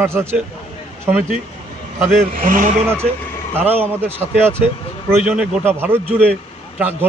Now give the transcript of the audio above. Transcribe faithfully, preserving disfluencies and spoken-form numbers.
আছে সমিতি, তাদের অনুমোদন আছে, তারাও আমাদের সাথে আছে। প্রয়োজনে গোটা ভারত জুড়ে ট্রাক।